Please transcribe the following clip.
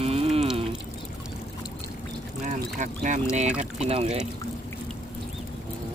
งามคักงามแน่ครับพี่น้องเลย